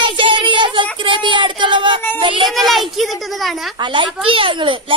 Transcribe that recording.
Share ചെയ്യുക, subscribe ചെയ്യുക, അടുത്തുള്ള ലൈക്ക് ചെയ്തിട്ടൊന്ന് കാണുക. ലൈക്ക് ചെയ്യുക നിങ്ങള്.